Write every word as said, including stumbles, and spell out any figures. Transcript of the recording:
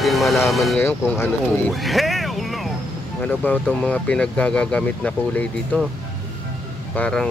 Malaman ngayon kung ano to eh. Hell no! Ano ba itong mga pinaggagagamit na kulay dito? Parang